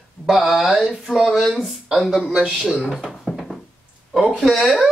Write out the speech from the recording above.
By Florence and the Machine. Okay.